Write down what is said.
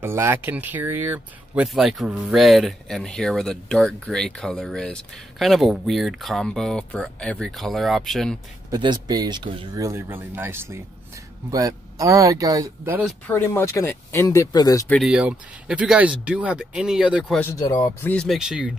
Black interior with like red in here where the dark gray color is. Kind of a weird combo for every color option, but this beige goes really, really nicely. But alright guys, that is pretty much going to end it for this video. If you guys do have any other questions at all, please make sure you